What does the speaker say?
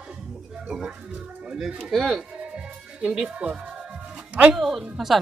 Yung beef ko. Ay! Nasaan?